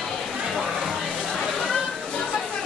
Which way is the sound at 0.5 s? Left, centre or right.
Centre.